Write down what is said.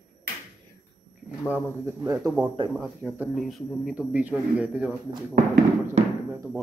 मामा के घर मैं तो बहुत टाइम बाद गया था, नहीं मम्मी तो बीच में भी गए थे जब आपने देखा होगा ऊपर चले, तो मैं तो बहुत।